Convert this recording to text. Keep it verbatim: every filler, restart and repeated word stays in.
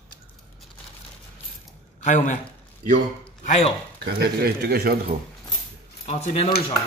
还有没？有，还有。看看这个这个小偷。啊，这边都是小。